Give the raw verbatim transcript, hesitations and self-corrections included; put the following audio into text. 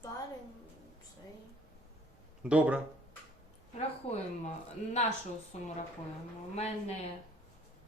Парень, цей. Добре. Рахуємо. Нашу суму рахуємо. У мене.